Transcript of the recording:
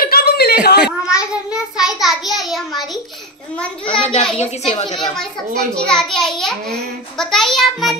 कब मिलेगा? हमारे घर में सारी दादी आई है, हमारी मंजू दादी आई है, की सेवा कर रहा हमारी सबसे अच्छी दादी आई है। बताइए आप।